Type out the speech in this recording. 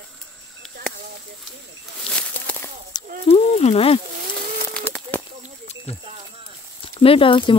Ừ, hả nói. Mấy đâu.